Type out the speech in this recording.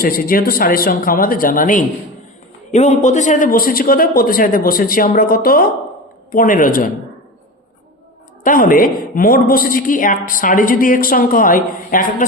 বসেছে, যেহেতু সারির সংখ্যা আমাদের জানা নেই। এবং প্রতি সারিতে বসেছি কত? প্রতি সারিতে বসেছি আমরা কত? 15 জন। তাহলে মোট বসেছি কি, এক সারি যদি এক সংখ্যা হয়, এক একটা।